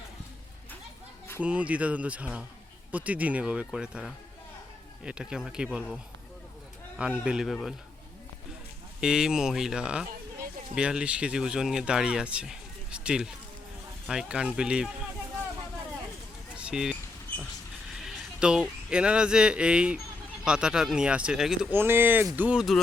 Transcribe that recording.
কোনো দ্বিধাদ্বন্দ্ব ছাড়া প্রতিদিন এভাবে করে তারা। এটাকে আমরা কি বলবো? আনবিলিভেবল। এই মহিলা 42 কেজি ওজন নিয়ে দাঁড়িয়ে আছে, still I can't believe. তো এনারা যে এই পাতাটা নিয়ে আসছেন, এটা কিন্তু অনেক দূর দূর।